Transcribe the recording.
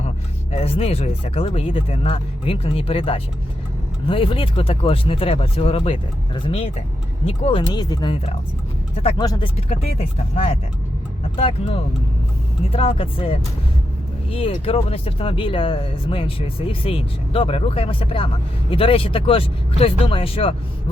Знижується, коли ви їдете на вімкненій передачі. Ну і влітку також не треба цього робити, розумієте? Ніколи не їздіть на нейтралці. Це так, можна десь підкотитись там, знаєте. А так, ну, нейтралка — це і керованість автомобіля зменшується, і все інше. Добре, рухаємося прямо. І, до речі, також хтось думає, що